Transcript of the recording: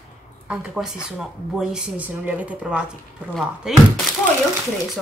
Anche questi sono buonissimi, se non li avete provati, provateli. Poi ho preso